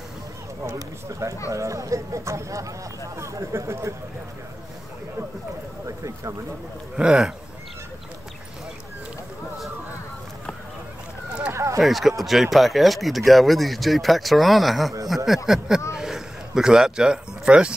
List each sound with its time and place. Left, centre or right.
0.7 s speech: right
5.9 s speech: right
7.0 s speech: centre
11.5 s a sound: right
11.8 s speech: centre